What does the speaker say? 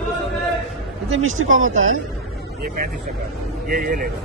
ये मिष्टी कम होता है। ये 35 टका, ये ले लो।